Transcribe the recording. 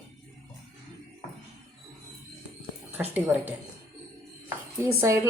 കട്ടി കുറയ്ക്കാം. ഈ സൈഡിൽ.